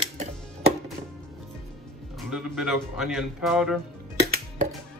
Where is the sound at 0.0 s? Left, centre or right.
Centre.